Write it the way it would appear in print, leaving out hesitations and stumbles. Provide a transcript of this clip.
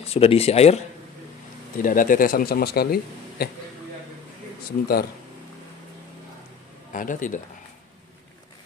Sudah diisi air, tidak ada tetesan sama sekali. Sebentar. Ada tidak?